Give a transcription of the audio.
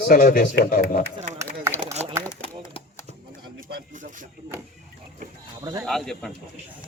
సెలవు తీసుకుంటా ఉన్నా. చెప్పండి.